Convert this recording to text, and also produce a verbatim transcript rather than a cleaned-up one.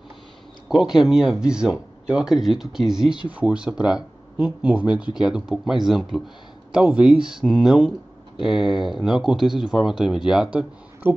Qual que é a minha visão? Eu acredito que existe força para um movimento de queda um pouco mais amplo. Talvez não, é, não aconteça de forma tão imediata, ou